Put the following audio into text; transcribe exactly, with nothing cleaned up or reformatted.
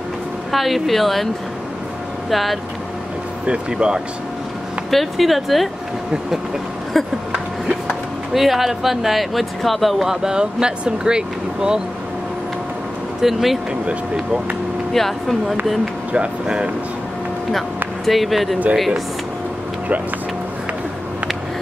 How you feeling, Dad? Like fifty bucks. fifty, that's it? We had a fun night, went to Cabo Wabo, met some great people, didn't we? English people. Yeah, from London. Jeff and... No, David and David. Grace. Grace.